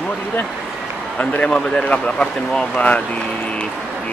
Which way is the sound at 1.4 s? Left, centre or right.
Centre.